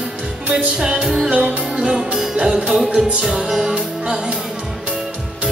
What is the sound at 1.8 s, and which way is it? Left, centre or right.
Music, right.